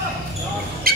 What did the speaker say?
(no speech)